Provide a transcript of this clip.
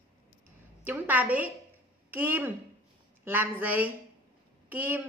Chúng ta biết kim làm gì? Kim.